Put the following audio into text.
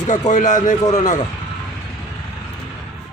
इसका कोई इलाज नहीं कोरोना का।